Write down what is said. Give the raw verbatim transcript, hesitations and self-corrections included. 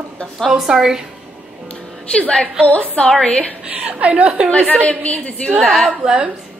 What the fuck? Oh, sorry. She's like, oh, sorry. I know there was Like, I didn't mean to do that. Still half left.